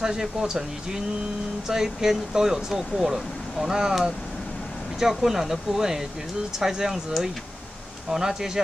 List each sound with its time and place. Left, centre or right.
0.0 s speech: centre